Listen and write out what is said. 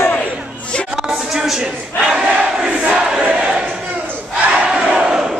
Constitution. And every Saturday.